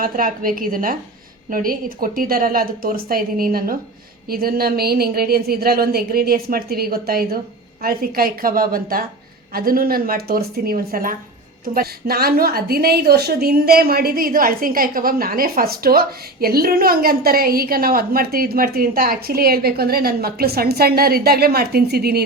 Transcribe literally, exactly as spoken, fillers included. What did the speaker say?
ಮಾತ್ರ ಹಾಕ್ಬೇಕು ಇದನ್ನು. ನೋಡಿ, ಇದು ಕೊಟ್ಟಿದ್ದಾರಲ್ಲ, ಅದು ತೋರಿಸ್ತಾ ಇದ್ದೀನಿ ನಾನು. ಇದನ್ನು ಮೇಯ್ನ್ ಇಂಗ್ರೀಡಿಯೆಂಟ್ಸ್, ಇದರಲ್ಲಿ ಒಂದು ಇಂಗ್ರೀಡಿಯೆಂಟ್ಸ್ ಮಾಡ್ತೀವಿ ಗೊತ್ತಾ, ಇದು ಹಳಸಿಕಾಯಿ ಕಬಾಬ್ ಅಂತ. ಅದನ್ನು ನಾನು ಮಾಡಿ ತೋರಿಸ್ತೀನಿ ಒಂದ್ಸಲ. ತುಂಬ ನಾನು ಹದಿನೈದು ವರ್ಷದ ಹಿಂದೆ ಮಾಡಿದ್ದು ಇದು ಹಳಸಿನಕಾಯಿ ಕಬಾಬ್. ನಾನೇ ಫಸ್ಟು. ಎಲ್ಲರೂ ಹಂಗೆ ಅಂತಾರೆ, ಈಗ ನಾವು ಅದು ಮಾಡ್ತೀವಿ, ಇದು ಮಾಡ್ತೀವಿ ಅಂತ. ಆ್ಯಕ್ಚುಲಿ ಹೇಳಬೇಕು ಅಂದರೆ ನನ್ನ ಮಕ್ಕಳು ಸಣ್ಣ ಸಣ್ಣರಿದ್ದಾಗಲೇ ಮಾಡಿ ತಿನ್ಸಿದ್ದೀನಿ.